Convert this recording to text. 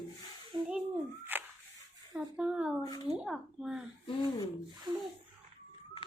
อันที่หนึ่งเราต้องเอาอันนี้ออกมา อืม นี่